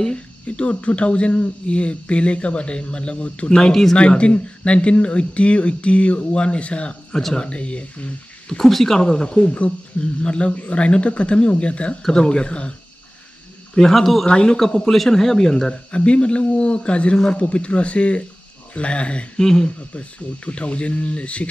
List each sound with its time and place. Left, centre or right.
0.0 s speech: left
8.5 s speech: centre
9.0 s speech: left
13.7 s speech: centre
14.2 s speech: left
14.9 s speech: centre; by 19.2 s left
19.3 s speech: centre
19.9 s speech: left